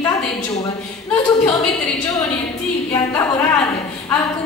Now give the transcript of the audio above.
Dei giovani. Noi dobbiamo mettere i giovani attivi a lavorare, a